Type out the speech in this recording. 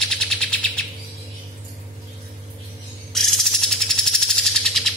(no speech)